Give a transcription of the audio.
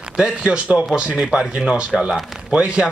Τέτοιος τόπος είναι η Παργινόσκαλα, που έχει